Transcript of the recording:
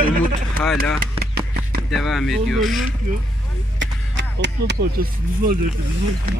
Umut hala devam ediyor. Aslan parçası. Biz var.